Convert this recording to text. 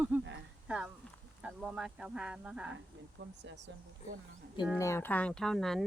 ค่ะ ค่ะขันบ่มักกะพานเนาะค่ะ เป็นความเชื่อส่วนบุคคลเนาะค่ะ เป็นแนวทางเท่านั้น